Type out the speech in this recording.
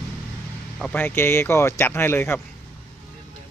เอาไปให้แกแกก็จัดให้เลยครับ